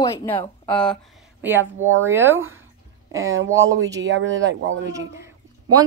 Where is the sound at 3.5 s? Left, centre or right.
Centre.